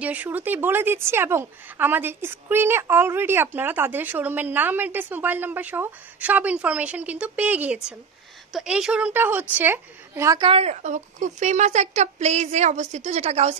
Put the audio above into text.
Video শুরুতেই বলে দিচ্ছি এবং আমাদের স্ক্রিনে অলরেডি আপনারা তাদের শোরুমের নাম, address, mobile number সহ সব ইনফরমেশন কিন্তু পেয়ে গিয়েছেন। তো এই শোরুমটা হচ্ছে ঢাকার খুব ফেমাস একটা প্লেসে অবস্থিত, যেটা গাউসিয়া।